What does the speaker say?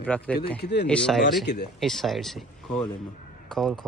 रख देते हैं इस साइड से, इस साइड से। खोल। खोल।